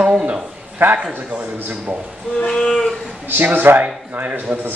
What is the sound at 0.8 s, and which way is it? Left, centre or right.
Speech, right.